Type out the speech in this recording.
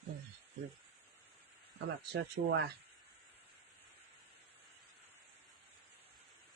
เอาแบบชัวร์ๆ